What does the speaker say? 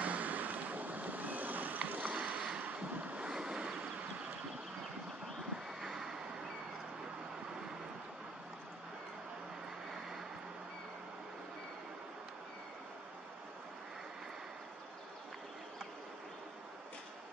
(no speech)